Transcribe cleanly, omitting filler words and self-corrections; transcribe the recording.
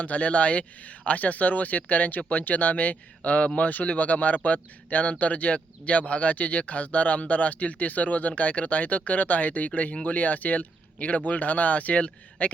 झालेला आहे. अशा सर्व शेतकऱ्यांचे पंचनामे महसूल विभागामार्फत, त्यानंतर ज्या ज्या भागाचे जे खासदार आमदार असतील ते सर्वजण काय करत आहेत, करत आहेत. इकडे हिंगोली असेल, इकडे बुलढाणा असेल.